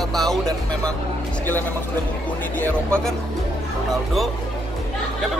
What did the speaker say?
Tahu dan memang skillnya memang sudah mumpuni di Eropa kan Ronaldo, Kevin.